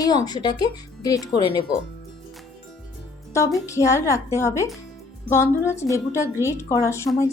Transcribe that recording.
অংশটাকে গ্রেট করে নেব। তবে খেয়াল রাখতে হবে গন্ধরাজ লেবুটা গ্রেট করার সময়।